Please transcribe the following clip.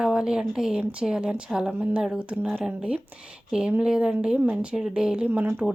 రావాలి అంటే ఏం చేయాలి అని చాలామంది అడుగుతున్నారండి. ఏం లేదండి, మంచి డైలీ మనం 2.